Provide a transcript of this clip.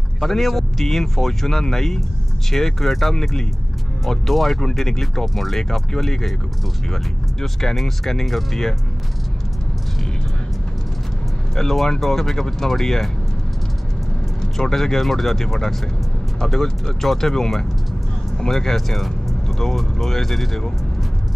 पता नहीं है वो 3 फॉर्च्यूनर नई, 6 क्रेटा निकली और 2 i20 निकली टॉप मॉडल, एक आपकी वाली एक दूसरी वाली जो स्कैनिंग करती है। लो and torque pickup इतना बढ़िया है, छोटे से गियर में उठ जाती है फटाक से। अब देखो चौथे पे हूँ मैं और मुझे खींचती है तो दो लो एस दे दी देखो।